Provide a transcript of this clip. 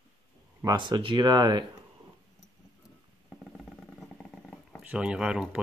Basta girare, bisogna fare un po'